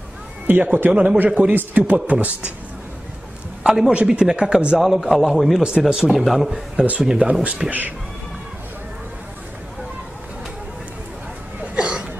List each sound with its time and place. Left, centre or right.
0.5 s speech: right
3.6 s speech: centre
3.9 s a man's voice: right
6.1 s a man's voice: centre
6.8 s speech: centre
7.6 s speech: centre
11.6 s a sound: right